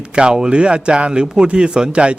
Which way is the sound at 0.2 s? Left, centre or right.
Centre.